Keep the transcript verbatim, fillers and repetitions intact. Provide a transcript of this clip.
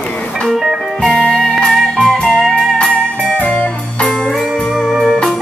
(no speech)